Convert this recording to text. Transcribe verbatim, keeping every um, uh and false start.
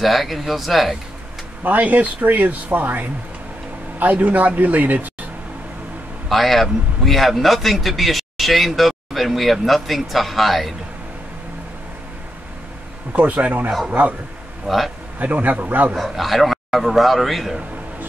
Zag and he'll zag. My history is fine. I do not delete it. I have, we have nothing to be ashamed of, and we have nothing to hide. Of course, I don't have a router. What? I don't have a router. I don't have a router either.